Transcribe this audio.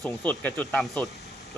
สูงสุดกับจุดต่ำสุด